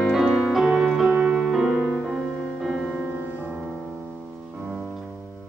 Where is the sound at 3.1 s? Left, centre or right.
Right.